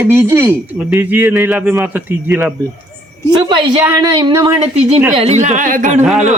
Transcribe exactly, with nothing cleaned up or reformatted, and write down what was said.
બીજી. બીજી એ નહીં લાવી, મારે તો ત્રીજી લાવવી. શું પૈસા હાણે એમને માણે ત્રીજી પહેલી લા- ગણું.